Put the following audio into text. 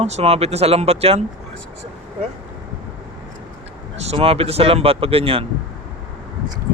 Sumabit na sa lambat yan. Ha? Sumabit na sa lambat pag ganyan.